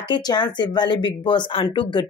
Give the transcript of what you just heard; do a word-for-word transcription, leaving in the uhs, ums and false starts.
నాకే ఛాన్స్ ఇవ్వాలి big boss అంటూ గట్టి.